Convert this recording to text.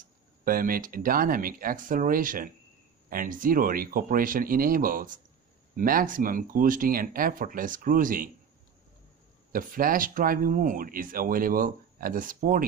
permit dynamic acceleration, and zero recuperation enables maximum coasting and effortless cruising. The flash driving mode is available at the sporty.